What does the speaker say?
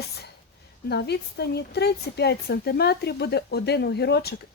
На відстані 35 см буде один огірочок.